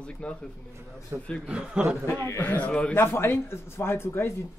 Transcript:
Musik-Nachhilfe nehmen. Da habe ich dann 4 geschafft. Das war Na, vor allen Dingen, es war halt so geil, die,